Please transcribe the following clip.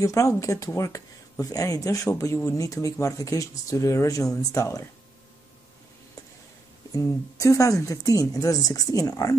You can probably get to work with any distro, but you would need to make modifications to the original installer. In 2015 and 2016,